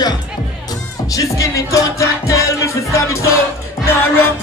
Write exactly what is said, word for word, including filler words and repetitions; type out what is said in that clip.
She skinny out and tell me to stab it out. Nah,